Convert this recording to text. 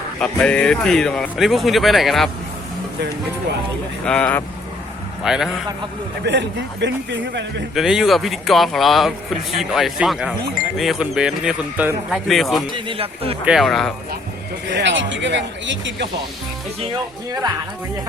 ตัดไปที่ตรงนั้นอันนี้พวกคุณจะไปไหนกันครับ เดินไม่ทั่ว ครับ ไปนะ ไอ้เบนเบนปีนขึ้นไปนะเบน เดี๋ยวนี้อยู่กับพิธีกรของเราครับคุณคีนออยซิ่งนะครับ นี่คุณเบนซ์นี่คุณเติ้ลนี่คุณแก้วนะครับ ไอ้กินก็เป็นไอ้กินก็บอกไอ้กินก็ด่านะ